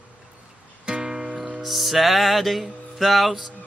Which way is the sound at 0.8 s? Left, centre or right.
Centre.